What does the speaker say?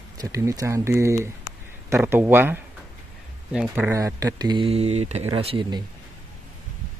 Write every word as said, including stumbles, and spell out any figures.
Jadi ini candi tertua yang berada di daerah sini.